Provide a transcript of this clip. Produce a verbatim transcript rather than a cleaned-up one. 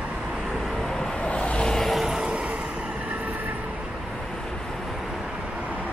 (no speech)